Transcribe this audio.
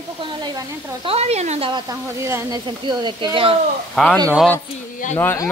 Cuando la Iván entró, todavía no andaba tan jodida en el sentido de que ya. Ah, no. No.